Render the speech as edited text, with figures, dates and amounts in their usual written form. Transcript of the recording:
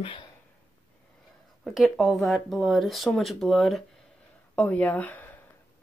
Look at all that blood. So much blood. Oh yeah.